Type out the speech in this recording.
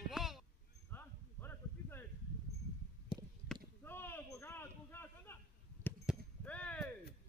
Bola! Bora, quando quiser. Novo, gato, gato, anda! Ei!